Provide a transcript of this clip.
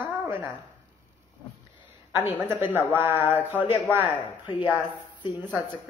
วๆเลยนะ อันนี้มันจะเป็นแบบว่าเขาเรียกว่า Cleansing Sunscreen.